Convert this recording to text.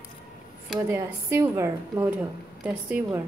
For the silver motor, the silver.